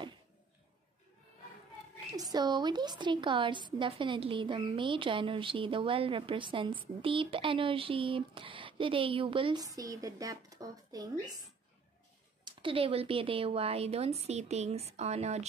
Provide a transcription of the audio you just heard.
So with these three cards, definitely the major energy, the well represents deep energy. Today you will see the depth of things. Today will be a day where you don't see things on a